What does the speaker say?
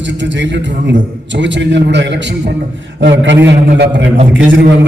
വെച്ചിട്ട് ജയിലിലിട്ടിട്ടുണ്ട്. ചോദിച്ചു കഴിഞ്ഞാൽ ഇവിടെ ഇലക്ഷൻ ഫണ്ട് കളിയാണെന്നെല്ലാം പറയും. അത് കേജ്രിവാളിന്റെ.